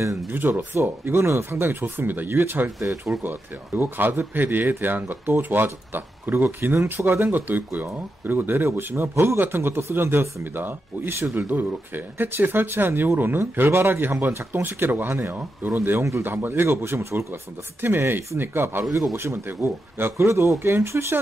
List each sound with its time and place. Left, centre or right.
0.3 s speech: right
1.0 s speech: right
3.1 s speech: right
6.7 s speech: right
7.2 s speech: right
8.6 s speech: right
16.0 s speech: right
16.3 s speech: right
17.8 s speech: right